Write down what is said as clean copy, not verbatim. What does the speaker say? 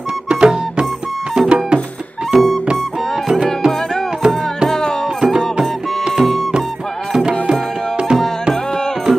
(no speech)